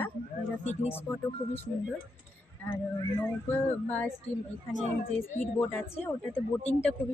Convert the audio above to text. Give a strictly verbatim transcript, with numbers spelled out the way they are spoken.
এটা পিকনিক স্পটও খুবই সুন্দর। আর নৌকো বা স্টিম, এখানে যে স্পিড বোট আছে, ওটাতে বোটিংটা খুবই।